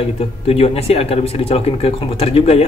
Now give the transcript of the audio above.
Gitu. Tujuannya sih agar bisa dicolokin ke komputer juga ya.